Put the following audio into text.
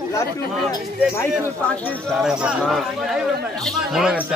Sarangapatnam.